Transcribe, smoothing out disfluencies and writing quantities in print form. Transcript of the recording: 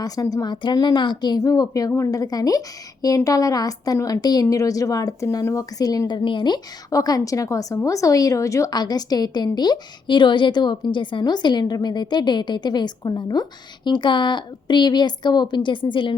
రాసినంత మాత్రాన నాకేమీ ఉపయోగం ఉండదు, కానీ ఏంటో అలా రాస్తాను. అంటే ఎన్ని రోజులు వాడుతున్నాను ఒక సిలిండర్ని అని ఒక అంచనా కోసము. సో ఈరోజు ఆగస్ట్ 8 అండి. ఈ రోజు అయితే ఓపెన్ చేశాను. సిలిండర్ మీద అయితే డేట్ అయితే వేసుకున్నాను. ఇంకా ప్రీవియస్గా ఓపెన్ చేసిన సిలిండర్.